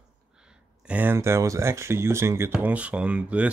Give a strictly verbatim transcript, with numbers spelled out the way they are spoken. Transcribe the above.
And I was actually using it also on this.